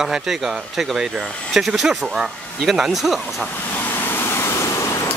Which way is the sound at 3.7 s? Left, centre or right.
Left.